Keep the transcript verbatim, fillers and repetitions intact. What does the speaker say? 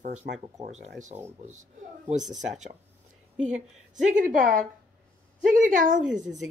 First Michael Kors that I sold was, was the satchel. Here, Ziggity Bog, Ziggity Dog is the Ziggity.